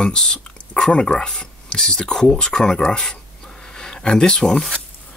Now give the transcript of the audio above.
Chronograph. This is the quartz chronograph, and this one